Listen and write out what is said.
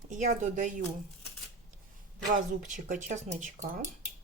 Я додаю 2 зубчика часничка.